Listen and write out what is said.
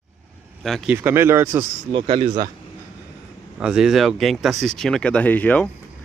Aqui fica melhor de se localizar. Às vezes é alguém que está assistindo que é da região.